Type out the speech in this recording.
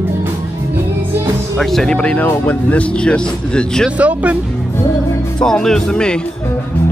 Like I said, anybody know when this just, is it just open? It's all news to me.